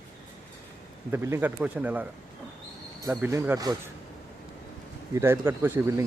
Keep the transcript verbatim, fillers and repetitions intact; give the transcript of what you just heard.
ఇంత బిల్డింగ్ కట్టుకోవచ్చు అండి. ఇలాగ ఇలా బిల్డింగ్ కట్టుకోవచ్చు, ఈ టైప్ కట్టుకోవచ్చు ఈ బిల్డింగ్.